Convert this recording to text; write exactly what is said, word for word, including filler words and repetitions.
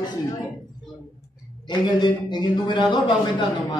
cinco. En el, de, en el numerador va aumentando más.